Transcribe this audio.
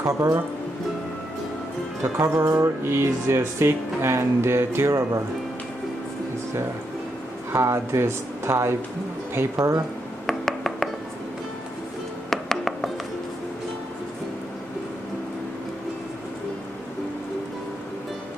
Cover. The cover is thick and durable. It's a hard type paper.